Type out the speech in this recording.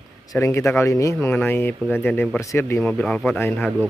Sharing kita kali ini mengenai penggantian damper sear di mobil Alphard ANH